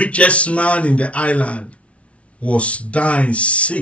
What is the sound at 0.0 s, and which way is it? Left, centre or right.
Speech, left.